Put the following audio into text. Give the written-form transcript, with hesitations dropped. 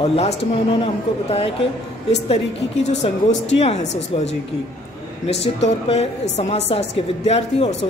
और लास्ट में उन्होंने हमको बताया कि इस तरीके की जो संगोष्ठियाँ हैं सोशलॉजी की, निश्चित तौर पर समाजशास्त्र के विद्यार्थी और